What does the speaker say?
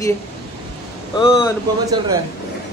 ओ अनुपमा चल रहा है।